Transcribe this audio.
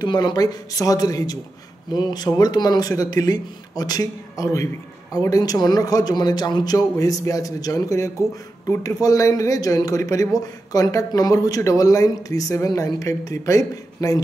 ତୁମମାନଙ୍କ ପାଇଁ ସହଜରେ ହେଇଯିବ। ମୁଁ ସବୁବେଳେ ତୁମମାନଙ୍କ ସହିତ ଥିଲି, ଅଛି ଆଉ ରହିବି। ଆଉ ଗୋଟେ ଜିନିଷ ମନେ ରଖ, ଯେଉଁମାନେ ଚାହୁଁଛ ଓଏସ୍ ବ୍ୟାଚ୍ରେ ଜଏନ୍ କରିବାକୁ, 2999ରେ ଜଏନ୍ କରିପାରିବ। କଣ୍ଟାକ୍ଟ ନମ୍ବର ହେଉଛି 993795359।